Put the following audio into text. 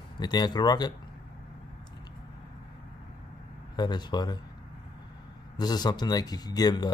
You think I could rock it? That is funny. This is something like you could give